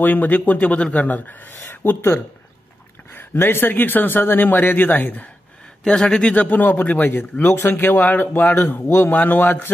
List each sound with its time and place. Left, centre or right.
0.0 s a man's voice: left
5.9 s a man's voice: centre; by 9.7 s left